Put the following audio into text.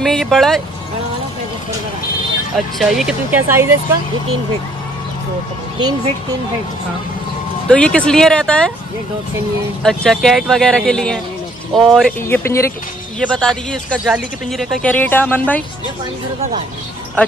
में ये बड़ा है। बड़ा वाला 3500 रुपये का। अच्छा, ये कितने, क्या साइज है इसका? ये 3 feet. 3 feet, 3 feet. हाँ, तो ये किस लिए रहता है? ये डॉग के लिए। अच्छा, कैट वगैरह के लिए। और ये पिंजरे, ये बता दीजिए इसका जाली के पिंजरे का क्या रेट है अमन भाई? ये 500 रुपये का है।